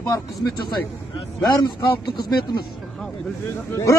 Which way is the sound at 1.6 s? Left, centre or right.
Left.